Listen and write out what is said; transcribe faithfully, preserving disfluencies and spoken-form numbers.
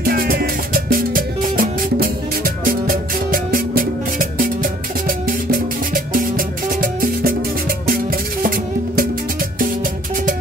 (no speech)